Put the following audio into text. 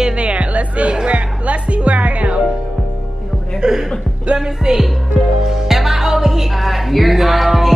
In there. Let's see where I am. Let me see. Am I over here? You're No.